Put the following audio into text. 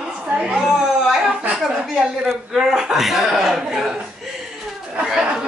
Oh, I hope it's going to be a little girl. Oh, God.